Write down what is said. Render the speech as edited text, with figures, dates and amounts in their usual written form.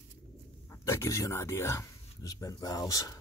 That gives you an idea. Just bent valves.